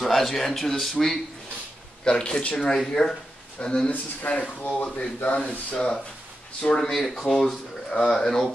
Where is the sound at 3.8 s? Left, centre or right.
Left.